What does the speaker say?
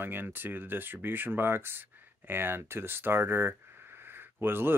Into the distribution box and to the starter was loose.